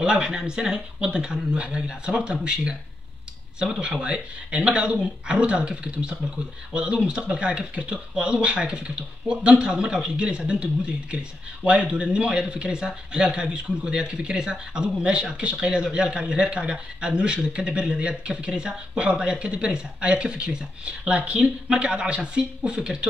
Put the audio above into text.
Wallahi waxaan aaminsanahay waddankaan inuu hagaagi lahaa. Sababtaan kuu sheegaa, sababta waxaa waaye, markaad adigu carruurtaada ka fikirto mustaqbalkooda, oo adigu mustaqbalkaaga ka fikirto, oo adigu waxaaga ka fikirto, dantaadu markaa waxay gelaysaa danta guud ayaad gelaysaa. Waayo dowladnimo ayaad u fikiraysaa, ciyaalkaaga iskuulkooda ayaad ka fikiraysaa, adigu meesha aad ka shaqay leedaho ciyaalkaaga iyo reerkaaga aad noloshooda ka dabari leedahay ayaad ka fikiraysaa, wax walba ayaad ka dabaraysaa, ayaad ka fikiraysaa. Laakiin marka aad calashaan si u fikirto.